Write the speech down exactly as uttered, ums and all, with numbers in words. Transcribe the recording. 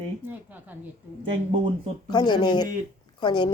นี่ค่ะกันเหยียดตู ចេញបួនសុទ្ធ ข้อใหญ่เนตข้อใหญ่